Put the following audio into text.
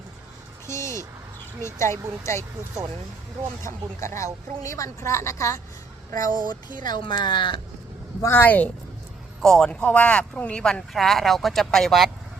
ที่มีใจบุญใจกุศลร่วมทำบุญกับเรา พรุ่งนี้วันพระนะคะ เราที่เรามา ไหว้ ก่อน เพราะว่าพรุ่งนี้วันพระเราก็จะไปวัด